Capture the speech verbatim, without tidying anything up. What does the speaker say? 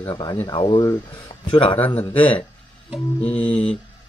많이 나올 줄 알았는데 이.